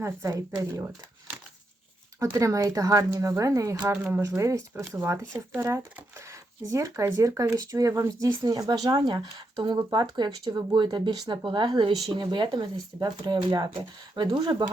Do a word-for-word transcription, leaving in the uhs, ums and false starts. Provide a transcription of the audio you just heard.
На цей період. Отримаєте гарні новини і гарну можливість просуватися вперед. Зірка, зірка віщує вам здійснення бажання в тому випадку, якщо ви будете більш наполегливіші і не боятиметесь себе проявляти. Ви дуже багато.